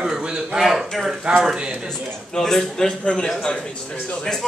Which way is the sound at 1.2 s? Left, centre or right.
Centre.